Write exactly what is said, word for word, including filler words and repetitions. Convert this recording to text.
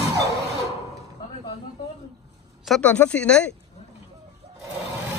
Sắt toàn sắt xịn đấy.